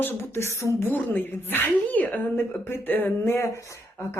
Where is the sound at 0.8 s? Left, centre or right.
Left.